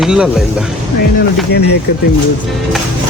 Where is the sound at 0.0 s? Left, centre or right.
Centre.